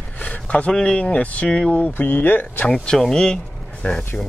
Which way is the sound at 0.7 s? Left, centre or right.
Centre.